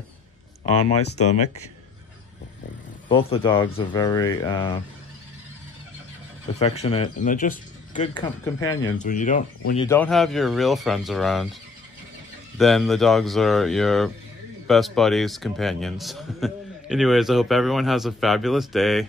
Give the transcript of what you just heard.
on my stomach. Both the dogs are very affectionate, and they're just good companions. When you don't have your real friends around, then the dogs are your best buddies, companions. Anyways, I hope everyone has a fabulous day.